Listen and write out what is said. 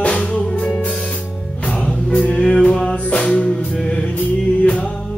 の羽はすでに。